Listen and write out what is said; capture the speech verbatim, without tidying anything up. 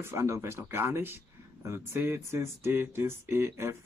Anderen vielleicht noch gar nicht. Also C, Cis, D, Dis, E, F.